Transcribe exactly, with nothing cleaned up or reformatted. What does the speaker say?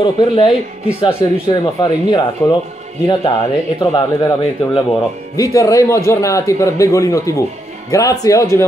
Per lei, chissà se riusciremo a fare il miracolo di Natale e trovarle veramente un lavoro. Vi terremo aggiornati per Begolino tivù. Grazie, oggi abbiamo